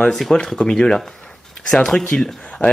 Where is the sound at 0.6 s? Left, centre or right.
Left.